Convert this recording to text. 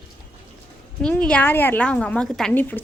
நீங்கள் யார் யாரெல்லாம் அவங்க அம்மாவுக்கு தண்ணி பிடிச்சி.